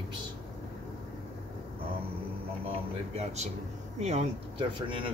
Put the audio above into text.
They've got some, you know, different innovative.